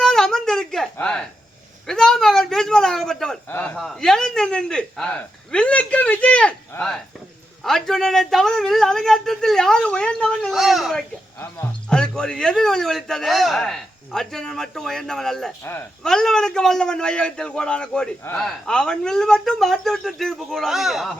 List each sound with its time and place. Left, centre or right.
0.0 s a sound: centre
1.9 s speech: centre
3.5 s a man's voice: left
3.8 s speech: centre
5.5 s speech: left
7.6 s speech: centre
10.5 s a woman's voice: centre
11.9 s speech: centre
15.6 s speech: left
16.0 s speech: centre